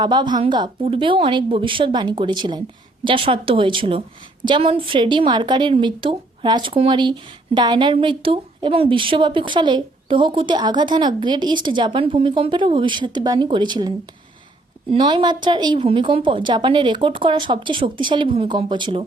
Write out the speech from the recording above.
বাবা ভাঙ্গা পূর্বেও অনেক ভবিষ্যৎবাণী করেছিলেন যা সত্য হয়েছিল, যেমন ফ্রেডি মার্কারির মৃত্যু, রাজকুমারী ডায়নার মৃত্যু এবং বিশ্বব্যাপী সালে টোহোকুতে আঘাত হানা গ্রেট ইস্ট জাপান ভূমিকম্পেরও ভবিষ্যৎবাণী করেছিলেন। 9 মাত্রার এই ভূমিকম্প জাপানে রেকর্ড করা সবচেয়ে শক্তিশালী ভূমিকম্প ছিল।